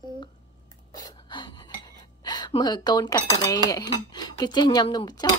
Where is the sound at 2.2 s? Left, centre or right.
Centre.